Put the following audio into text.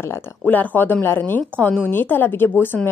Ular xodimlarining qonuniy talabiga bo'ysunmay.